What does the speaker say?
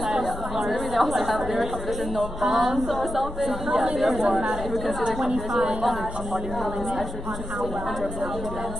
Yeah. Maybe they also have their computational bounds or something. Yeah, therefore, if we consider computational bound party, we have this actually interesting interplay between.